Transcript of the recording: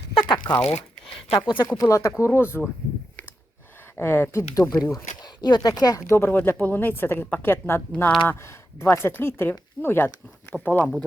Та какао. Так, оце купила таку розу піддобрю. І отаке добриво для полуниці, такий пакет на 20 літрів. Ну, я пополам буду.